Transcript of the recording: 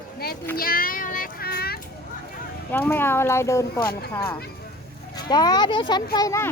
แม่คุณยายเอาอะไรคะ ยังไม่เอาอะไรเดินก่อนค่ะ จ้าเดี๋ยวฉันไปนะ